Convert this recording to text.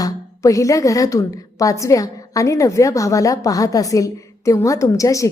पहिल्या घरातून पाचव्या आणि नवव्या भावाला पाहत असेल तेव्हा तुमच्या.